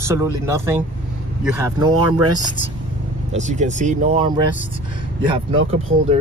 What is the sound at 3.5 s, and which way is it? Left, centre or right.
Speech, centre.